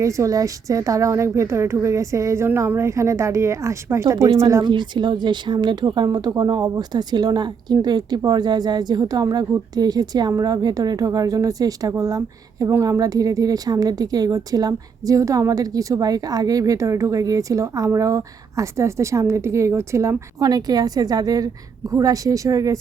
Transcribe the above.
চলে আসছে, তারা অনেক ভেতরে ঢুকে গেছে। এই জন্য আমরা এখানে দাঁড়িয়ে আশপাশটা পরিমাণ ভিড় ছিল যে সামনে ঢোকার মতো কোনো অবস্থা ছিল না। কিন্তু একটি পর্যায়ে যায়, যেহেতু আমরা ঘুরতে এসেছি, আমরাও ভেতরে ঢোকার জন্য চেষ্টা করলাম এবং আমরা ধীরে ধীরে সামনের দিকে এগোচ্ছিলাম। যেহেতু আমাদের কিছু বাইক আগেই ভেতরে ঢুকে গিয়েছিল, আমরাও আস্তে আস্তে সামনের দিকে এগোচ্ছিলাম। অনেকে আছে যাদের ঘোরা শেষ হয়ে গেছে।